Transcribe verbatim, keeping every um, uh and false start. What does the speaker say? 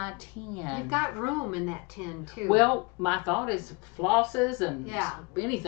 tin. You've got room in that tin too. Well, my thought is flosses and Yeah. anything.